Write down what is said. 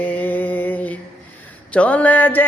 চলে।